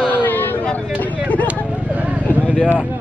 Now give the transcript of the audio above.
Ini dia.